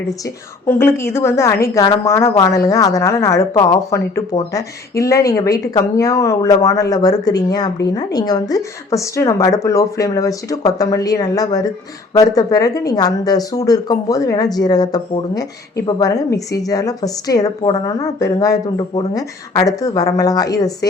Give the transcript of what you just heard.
ஆயிடுச்சு. உங்களுக்கு இது வந்து அணி கனமான வாணலுங்க, அதனால் நான் அடுப்பை ஆஃப் பண்ணிவிட்டு போட்டேன். இல்லை நீங்கள் வெயிட்டு கம்மியாக உள்ள வாணலில் வறுக்கிறீங்க அப்படின்னா நீங்கள் வந்து ஃபஸ்ட்டு நம்ம அடுப்பை லோ ஃப்ளேமில் வச்சுட்டு கொத்தமல்லியை நல்லா வறுத்த பிறகு நீங்கள் அந்த சூடு இருக்கும்போது வேணால் ஜீரகத்தை போடுங்க. இப்போ பாருங்கள், மிக்சி ஜாரில் ஃபஸ்ட்டு எதை போடணும்னா பெருங்காயத்துண்டு போடுங்க. அடுத்து வரமிளகாய். இதை.